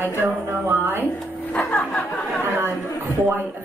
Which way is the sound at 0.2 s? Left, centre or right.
Right.